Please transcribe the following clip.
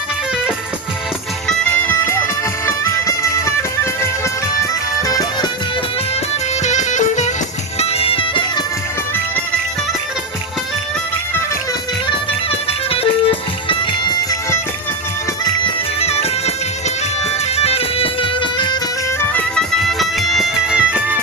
(no speech)